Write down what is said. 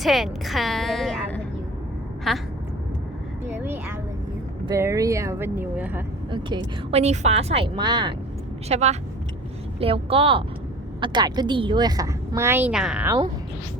10 ค่ะ Berry Avenue. ฮะ Berry Avenue. Berry Avenue นะคะ โอเค วันนี้ฟ้าใสมาก ใช่ปะแล้วก็อากาศก็ดีด้วยค่ะ ไม่หนาว